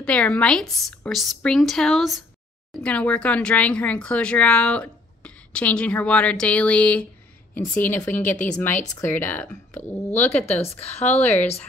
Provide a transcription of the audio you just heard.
They are mites or springtails. I'm gonna work on drying her enclosure out, changing her water daily, and seeing if we can get these mites cleared up. But look at those colors.